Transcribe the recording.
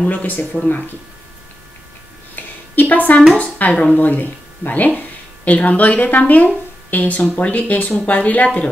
Que se forma aquí. Y pasamos al romboide, ¿vale? El romboide también es un cuadrilátero.